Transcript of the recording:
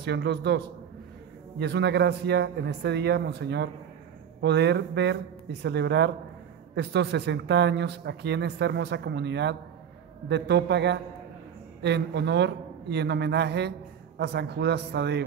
Los dos. Y es una gracia en este día, Monseñor, poder ver y celebrar estos 60 años aquí en esta hermosa comunidad de Tópaga en honor y en homenaje a San Judas Tadeo.